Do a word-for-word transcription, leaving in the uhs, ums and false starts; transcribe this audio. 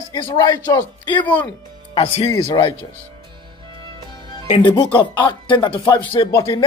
Is righteous, even as he is righteous. In the book of Acts ten thirty-five say, but in